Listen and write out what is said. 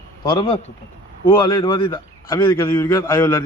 To'g'rimi? U haligi nima deydi? Amerikada yurgan ayollar.